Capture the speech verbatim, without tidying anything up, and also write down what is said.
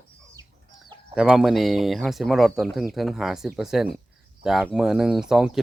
แต่ว่ามื้อนี้เฮาสิมาลดต้นทุนถึง ห้าสิบเปอร์เซ็นต์ จากมื้อหนึ่งสองกิ